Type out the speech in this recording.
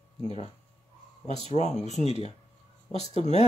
What's wrong? 무슨 일이야? What's the matter?